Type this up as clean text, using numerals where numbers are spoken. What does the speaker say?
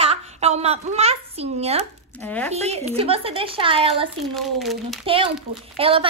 É uma massinha. que Essa aqui. Se você deixar ela assim no tempo, ela vai